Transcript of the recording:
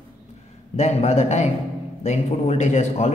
Then by the time the input voltage has already